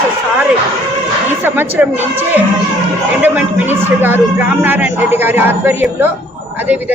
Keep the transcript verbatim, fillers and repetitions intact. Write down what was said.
Sir ఈ సంవత్సరం నుంచే ఎండోమెంట్ మినిస్టర్ గారు రామనారాయణ రెడ్డి గారి ఆధ్వర్యంలో, అదేవిధంగా.